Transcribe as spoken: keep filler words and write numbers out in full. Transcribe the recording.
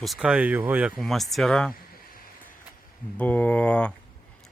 Пускаю його як у мастера, бо.